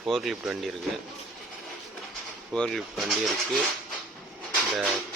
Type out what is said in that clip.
Forklift வண்டி இருக்குது. Forklift வண்டி இருக்குது. இந்த.